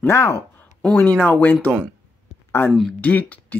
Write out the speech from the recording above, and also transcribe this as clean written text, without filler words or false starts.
Now, Ooni now went on and did the